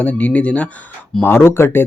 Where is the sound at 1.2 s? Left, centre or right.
Left.